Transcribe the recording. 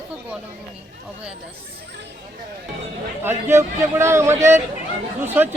বনভূমি অভয়া দাস। আজকে উপচে পড়া আমাদের 200।